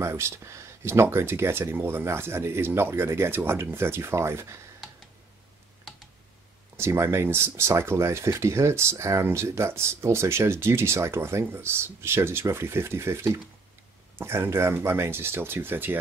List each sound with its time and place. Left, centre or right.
0.0 s speech: right
6.8 s speech: right